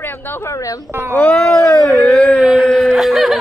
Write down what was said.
No problem. Oi.